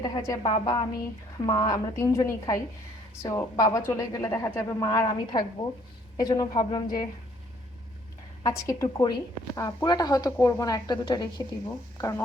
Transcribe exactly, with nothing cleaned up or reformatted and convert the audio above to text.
দেখা যায় বাবা, আমি, মা, আমরা তিনজনই খাই। সো বাবা চলে গেলে দেখা যাবে মা আর আমি থাকবো। এজন্য ভাবলাম যে আজকে একটু করি। পুরাটা হয়তো করবো না, একটা দুটো রেখে দিব, কারণ।